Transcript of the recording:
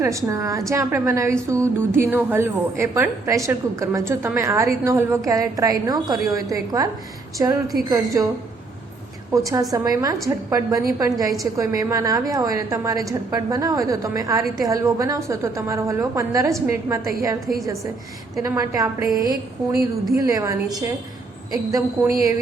કૃષ્ણ. આજે આપણે બનાવીશું દૂધીનો હલવો, એ પણ પ્રેશર કુકરમાં. જો તમે આ રીતનો હલવો ક્યારે ટ્રાય ન કર્યો હોય તો એકવાર જરૂરથી કરજો. ઓછા સમયમાં ઝટપટ બની પણ જાય છે. કોઈ મહેમાન આવ્યા હોય અને તમારે ઝટપટ બનાવવો હોય તો તમે આ રીતે હલવો બનાવશો તો તમારો હલવો 15 જ મિનિટમાં તૈયાર થઈ જશે. તેના માટે આપણે એક કૂણી દૂધી લેવાની છે, એકદમ કૂણી એવી.